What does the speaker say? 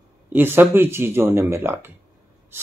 ये सभी चीजों ने मिला के।